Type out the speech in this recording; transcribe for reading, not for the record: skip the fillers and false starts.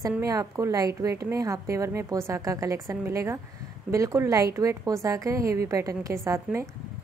में आपको light weight में हाफ पेवर में पोशाक का कलेक्शन मिलेगा। बिल्कुल लाइट वेट पोशाक है, हेवी पैटर्न के साथ में।